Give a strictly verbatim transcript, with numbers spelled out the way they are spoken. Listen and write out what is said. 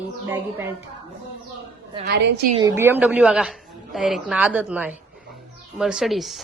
Baggy pant. आर्यनची बी M W बघा, direct नादत नाही, Mercedes.